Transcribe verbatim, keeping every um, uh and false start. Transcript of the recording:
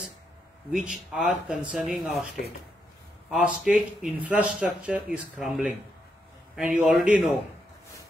Which are concerning our state. Our state infrastructure is crumbling, and you already know.